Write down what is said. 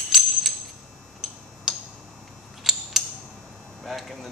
Back in the